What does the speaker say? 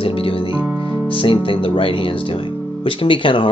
Going to be doing the same thing the right hand's doing, which can be kind of hard.